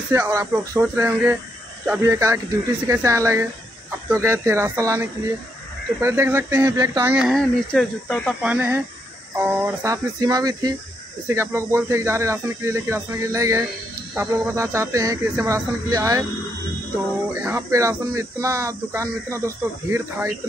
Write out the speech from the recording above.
से। और आप लोग सोच रहे होंगे कि अभी एकाएक ड्यूटी से कैसे आने लगे, अब तो गए थे राशन लाने के लिए। तो पहले देख सकते हैं बैग टांगे हैं, नीचे जूता वूता पहने हैं और साथ में सीमा भी थी। जैसे कि आप लोग बोलते हैं कि जा रहे राशन के लिए, लेकिन राशन के लिए नहीं गए। तो आप लोग बताना चाहते हैं कि जैसे हम राशन के लिए आए तो यहाँ पे राशन में इतना, दुकान में इतना दोस्तों भीड़ था, इतना।